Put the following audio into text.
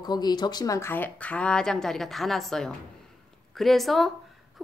거기 적심한 가장자리가 다 났어요. 그래서.